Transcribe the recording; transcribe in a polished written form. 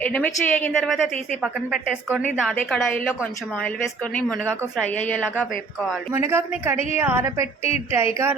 ఎండుమిర్చి వేగిన తర్వాత తీసి పక్కన పెట్టేసుకొని అదే కడాయిలో కొంచెం ఆయిల్ వేసుకొని మునగాకు ఫ్రై అయ్యేలాగా వేపుకోవాలి. మునగాకుని కడిగి ఆరబెట్టి డ్రైగా